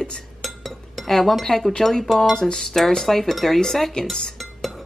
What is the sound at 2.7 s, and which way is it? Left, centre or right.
Speech, centre.